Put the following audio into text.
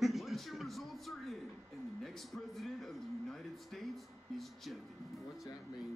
Election results are in, and the next president of the United States is Jeffy. What's that mean?